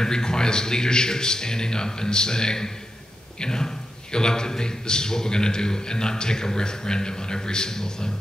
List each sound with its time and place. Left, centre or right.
0.0 s a man's voice: left